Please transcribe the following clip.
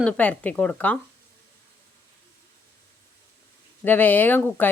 ഒന്ന് പരത്തി കൊടുക്കാം. ഇത് വേഗം കുക്കായി.